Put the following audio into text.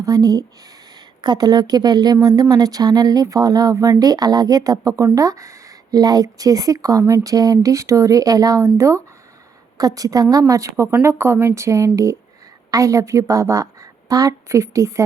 అవని. కథలోకి వెళ్ళే ముందు మన ఛానల్ని ఫాలో అవ్వండి. అలాగే తప్పకుండా లైక్ చేసి కామెంట్ చేయండి. స్టోరీ ఎలా ఉందో ఖచ్చితంగా మర్చిపోకుండా కామెంట్ చేయండి. I love you Baba part 57.